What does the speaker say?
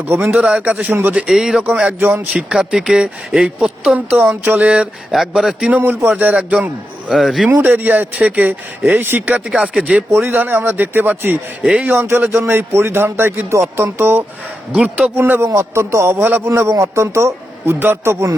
গোবিন্দ রায়ের কাছে শুনবো যে এই রকম একজন শিক্ষার্থীকে এই প্রত্যন্ত অঞ্চলের একবারে তৃণমূল পর্যায়ের একজন রিমোট এরিয়ায় থেকে এই শিক্ষার্থীকে আজকে যে পরিধানে আমরা দেখতে পাচ্ছি, এই অঞ্চলের জন্য এই পরিধানটাই কিন্তু অত্যন্ত গুরুত্বপূর্ণ এবং অত্যন্ত অবহেলাপূর্ণ এবং অত্যন্ত উদাত্তপূর্ণ।